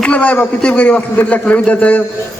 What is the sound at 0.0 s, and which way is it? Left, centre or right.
A man's voice, centre.